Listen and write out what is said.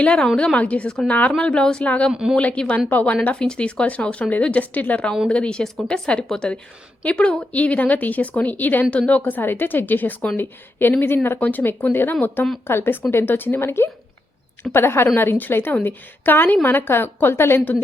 ఇలా రౌండ్గా మార్క్ చేసేసుకోండి. నార్మల్ బ్లౌజ్ లాగా మూలకి 1.5 ఇంచ్ తీసుకోవాల్సిన అవసరం లేదు. జస్ట్ ఇట్లా రౌండ్గా తీసేసుకుంటే సరిపోతుంది. ఇప్పుడు ఈ విధంగా తీసేసుకొని ఇది ఎంత ఉందో ఒకసారి అయితే చెక్ చేసేసుకోండి. 8.5 కొంచెం ఎక్కువ ఉంది కదా, మొత్తం కలిపేసుకుంటే ఎంత వచ్చింది మనకి 16.5 ఇంచులు అయితే ఉంది. కానీ మన కొలతలు ఎంత ఉంది?